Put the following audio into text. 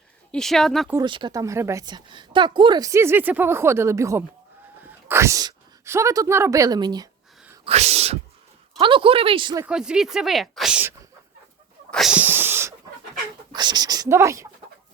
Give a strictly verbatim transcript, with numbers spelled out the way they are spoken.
І ще одна курочка там гребеться. Так, кури всі звідси повиходили бігом. Кш! Що ви тут наробили мені? Кш! Ану, кури вийшли, хоч звідси ви. Кш! Кш! Кш! Кш! Кш! Давай.